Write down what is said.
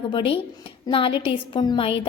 പൊടി, 4 ടീസ്പൂൺ മൈദ.